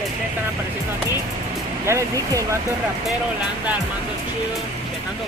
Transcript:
Están apareciendo aquí. Ya les dije, el vato es rapero, la anda armando chido, dejando.